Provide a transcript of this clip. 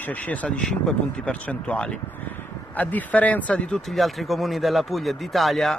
È scesa di 5 punti percentuali. A differenza di tutti gli altri comuni della Puglia e d'Italia,